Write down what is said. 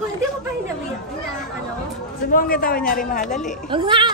Hindi mo pa hinawi, ano? Subukan kita, kunyari mahal. Dali. Huwag na!